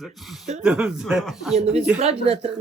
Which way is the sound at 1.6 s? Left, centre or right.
Centre.